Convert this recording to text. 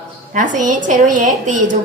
ဒါဆိုရင်ချေတို့ရဲ့သားရေကြိုး။